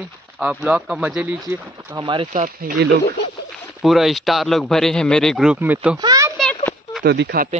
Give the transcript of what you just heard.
आप ब्लॉग का मजे लीजिए। तो हमारे साथ हैं ये लोग, पूरा स्टार लोग भरे हैं मेरे ग्रुप में। तो दिखाते।